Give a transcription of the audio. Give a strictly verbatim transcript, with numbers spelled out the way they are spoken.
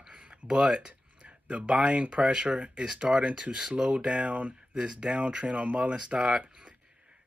But the buying pressure is starting to slow down this downtrend on Mullen stock.